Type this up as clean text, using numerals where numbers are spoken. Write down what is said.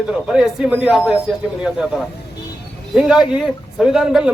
ಇದ್ರು. ಬರೀ SC ಮಂದಿ ಆಗ್ತದೆ, SC ST ಮಂದಿ ಅಂತ ಹೇಳ್ತಾರ. ಹಿಂಗಾಗಿ ಸಂವಿಧಾನ ಮೇಲೆ.